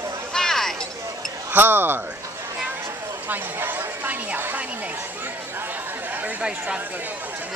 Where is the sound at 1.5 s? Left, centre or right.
Right.